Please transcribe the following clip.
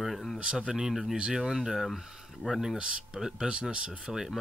In the southern end of New Zealand, running this business, affiliate.